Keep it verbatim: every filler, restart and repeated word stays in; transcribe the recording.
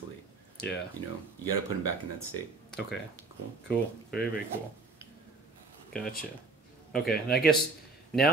Yeah. You know, you got to put them back in that state. Okay. Cool. Cool. Very, very cool. Gotcha. Okay, and I guess now.